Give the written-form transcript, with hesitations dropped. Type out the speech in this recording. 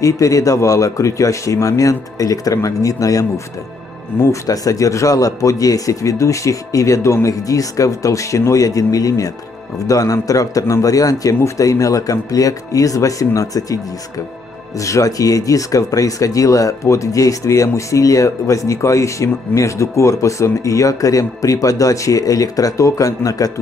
и передавала крутящий момент электромагнитная муфта. Муфта содержала по 10 ведущих и ведомых дисков толщиной 1 мм. В данном тракторном варианте муфта имела комплект из 18 дисков. Сжатие дисков происходило под действием усилия, возникающим между корпусом и якорем при подаче электротока на катушку.